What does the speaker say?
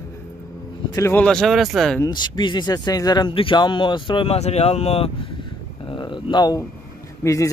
Telefonlashaverasizlar. Nechik biznes etsangizlar ham do'konmi, stroymaterialmi, nov biznes.